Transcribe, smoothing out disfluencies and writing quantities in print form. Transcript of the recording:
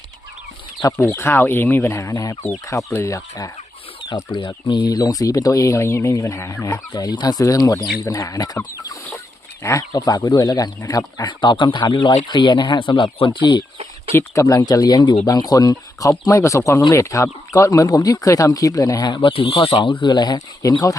ถ้าปลูกข้าวเองไม่มีปัญหานะฮะปลูกข้าวเปลือก ข้าวเปลือกมีโรงสีเป็นตัวเองอะไรอย่างนี้ไม่มีปัญหานะแต่อันนี้ทั้งซื้อทั้งหมดเนี่ยมีปัญหานะครับ นะก็ฝากไว้ด้วยแล้วกันนะครับอ่ะตอบคำถามเรียบร้อยเคลียร์นะฮะสำหรับคนที่คิดกำลังจะเลี้ยงอยู่บางคนเขาไม่ประสบความสำเร็จครับ ก็เหมือนผมที่เคยทำคลิปเลยนะฮะว่าถึงข้อ 2 ก็คืออะไรฮะเห็นเขา